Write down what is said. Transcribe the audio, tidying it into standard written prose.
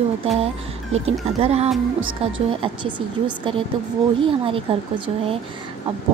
होता है, लेकिन अगर हम उसका जो है अच्छे से यूज़ करें तो वो ही हमारे घर को जो है।